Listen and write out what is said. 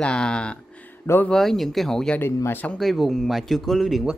Là đối với những cái hộ gia đình mà sống cái vùng mà chưa có lưới điện quốc.